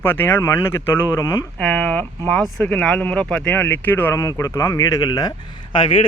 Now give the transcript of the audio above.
பார்த்தீங்கன்னா மண்ணுக்கு தொழு உரமும் மாதத்துக்கு 4 முறை பார்த்தீங்கன்னா லிக்விட் உரமும் கொடுக்கலாம் வீடுகளில். வீடு.